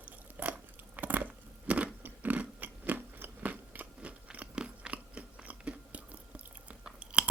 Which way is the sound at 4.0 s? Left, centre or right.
Right.